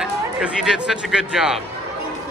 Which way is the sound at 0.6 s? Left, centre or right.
Centre.